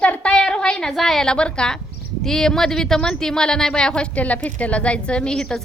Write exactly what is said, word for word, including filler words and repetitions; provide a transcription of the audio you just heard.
तर तयार व्हाय ना जायला बरं का. ती मधवी तर म्हणती, मला नाही बाया हॉस्टेलला फिस्टेलला जायचं, मी इथंच.